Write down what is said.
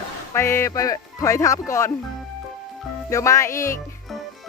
ไปถอยทัพก่อน เดี๋ยวมาอีก